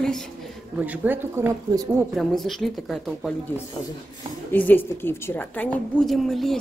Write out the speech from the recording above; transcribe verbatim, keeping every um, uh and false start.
В Эльжбету карабкались. О, прям мы зашли, такая толпа людей сразу. И здесь такие вчера. Да не будем мы лезть.